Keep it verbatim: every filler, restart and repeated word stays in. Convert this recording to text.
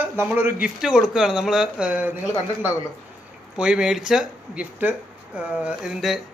നമ്മളൊരു ഗിഫ്റ്റ് കൊടുക്കുകയാണ്. നമ്മൾ നിങ്ങൾ കണ്ടിട്ടുണ്ടാകുമല്ലോ, പോയി മേടിച്ച ഗിഫ്റ്റ് ഇതിന്റെ.